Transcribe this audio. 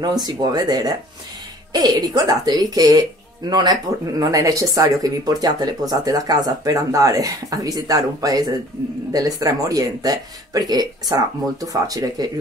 Non si può vedere. E ricordatevi che non è necessario che vi portiate le posate da casa per andare a visitare un paese dell'estremo oriente, perché sarà molto facile che